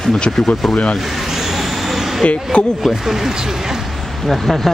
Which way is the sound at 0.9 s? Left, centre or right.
Centre.